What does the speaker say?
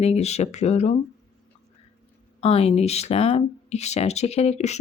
Giriş yapıyorum. Aynı işlem, ikişer çekerek üçlü.